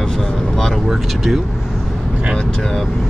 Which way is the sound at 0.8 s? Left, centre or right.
Centre.